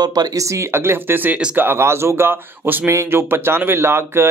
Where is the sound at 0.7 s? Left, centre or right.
Right.